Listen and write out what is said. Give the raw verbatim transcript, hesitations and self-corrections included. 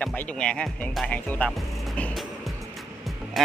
Trăm bảy mươi ngàn ha, hiện tại hàng sưu tầm.